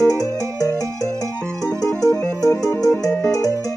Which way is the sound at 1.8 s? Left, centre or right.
Left.